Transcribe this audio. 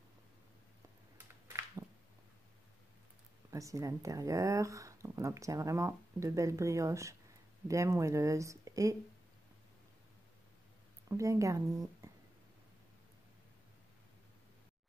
Voici l'intérieur. Donc on obtient vraiment de belles brioches bien moelleuses et bien garnies.